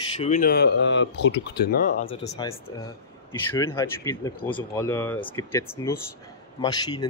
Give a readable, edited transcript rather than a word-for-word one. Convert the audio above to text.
Schöne Produkte, ne? Also das heißt, die Schönheit spielt eine große Rolle. Es gibt jetzt Nussmaschinen.